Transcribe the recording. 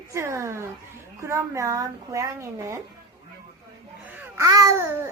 그러면 고양이는? 아우.